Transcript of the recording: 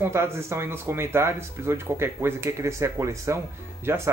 Contatos estão aí nos comentários. Precisou de qualquer coisa, quer crescer a coleção, já sabe.